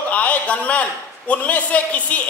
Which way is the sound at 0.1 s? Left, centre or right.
Left.